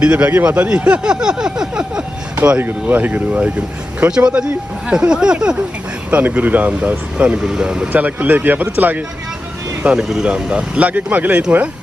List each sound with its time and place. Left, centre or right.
0.0 s speech: right
2.3 s speech: right
7.4 s speech: centre; by 9.0 s right
9.8 s speech: centre